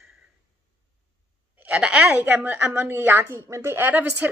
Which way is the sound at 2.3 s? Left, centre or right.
Right.